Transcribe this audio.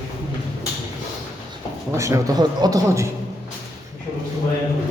Właśnie, o to chodzi.